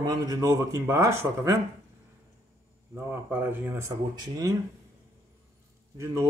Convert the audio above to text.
Formando de novo aqui embaixo, ó, tá vendo? Dá uma paradinha nessa gotinha. De novo.